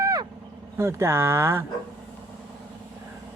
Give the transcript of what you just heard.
จ๋า